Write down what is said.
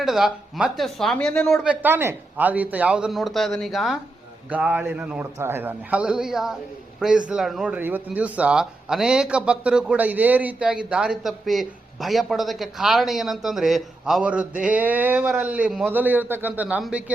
ಹಿಡಿದ ಮತ್ತೆ ಸ್ವಾಮಿಯನ್ನೇ ನೋಡ್ಬೇಕು ತಾನೆ. ಆದ್ರೆ ಈತ ಯಾವುದನ್ನು ನೋಡ್ತಾ ಇದ್ದಾನೀಗ? ಗಾಳಿನ ನೋಡ್ತಾ ಇದ್ದಾನೆ. Hallelujah, price. ನೋಡ್ರಿ, ಇವತ್ತಿನ ದಿವಸ ಅನೇಕ ಭಕ್ತರು ಕೂಡ ಇದೇ ರೀತಿಯಾಗಿ ದಾರಿ ತಪ್ಪಿ ಭಯ ಪಡೋದಕ್ಕೆ ಕಾರಣ ಏನಂತಂದ್ರೆ, ಅವರು ದೇವರಲ್ಲಿ ಮೊದಲು ಇರತಕ್ಕಂಥ ನಂಬಿಕೆ.